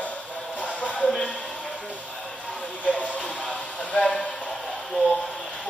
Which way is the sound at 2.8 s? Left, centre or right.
Left.